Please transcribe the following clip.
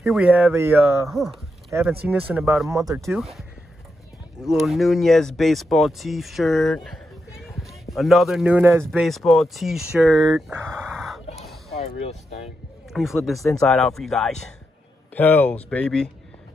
Here we have a, haven't seen this in about a month or two. Little Nunez baseball t-shirt. Another Nunez baseball t-shirt. All right, real stank. Let me flip this inside out for you guys. Pels, baby.